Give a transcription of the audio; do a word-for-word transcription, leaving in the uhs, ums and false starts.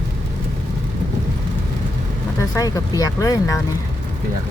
มอเตอร์ไซค์ก็เปียกเลยแล้วเนี่ย เปียก